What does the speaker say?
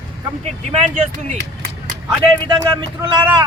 Committee demand చేస్తుంది. అదేవిధంగా మిత్రులారా,